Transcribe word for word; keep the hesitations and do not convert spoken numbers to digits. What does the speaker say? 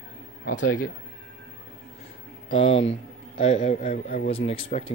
I'll take it. Um, I, I, I wasn't expecting.